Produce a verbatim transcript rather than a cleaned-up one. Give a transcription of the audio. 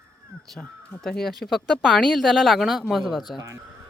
अच्छा, आता ही अशी फक्त पाणी त्याला लागणं महत्त्वाचं आहे. पाणी.